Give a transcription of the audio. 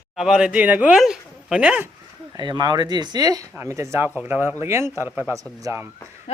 আবার ৰেডি হৈ নাগুন হয়নে? এই মাও ৰেডি হৈছে, আমি এতিয়া যাওঁ ঘগ্ৰাপাৰক লাগিন, তাৰ পৰা পাছত যাম।